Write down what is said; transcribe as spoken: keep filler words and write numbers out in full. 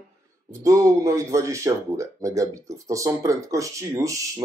w dół, no i dwadzieścia w górę megabitów. To są prędkości już.